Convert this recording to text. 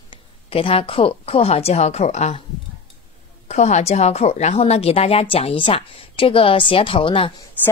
给它扣好记号扣啊，扣好记号扣。然后呢，给大家讲一下这个鞋头呢。